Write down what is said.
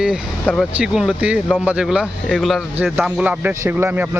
তারপর চিকুন লতি লম্বা যেগুলা, এগুলার যে দামগুলো আপডেট সেগুলো আমি আপনাদের।